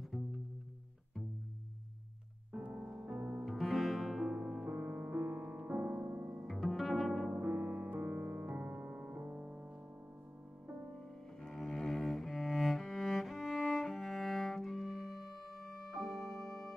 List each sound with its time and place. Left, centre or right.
2.5 s music: right
3.4 s music: centre
4.6 s music: right
6.4 s music: centre
7.2 s music: right
11.4 s cello: centre